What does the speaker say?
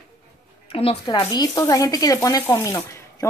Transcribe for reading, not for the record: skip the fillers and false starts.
Unos clavitos. Hay gente que le pone comino. Yo